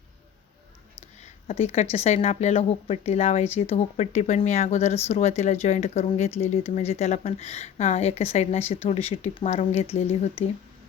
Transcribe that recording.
आता इकडच्या साईडनं आपल्याला हुकपट्टी लावायची, तर हुकपट्टी पण मी अगोदर सुरुवातीला जॉईंट करून घेतलेली होती, म्हणजे त्याला पण एका साईडनं अशी थोडीशी टिप मारून घेतलेली होती.